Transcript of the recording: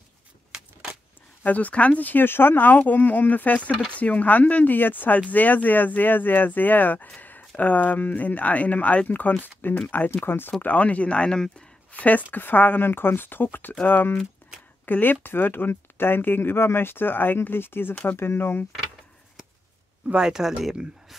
Also es kann sich hier schon auch um eine feste Beziehung handeln, die jetzt halt sehr, sehr, sehr, sehr, sehr in einem alten Konstrukt auch nicht, in einem festgefahrenen Konstrukt gelebt wird und dein Gegenüber möchte eigentlich diese Verbindung weiterleben.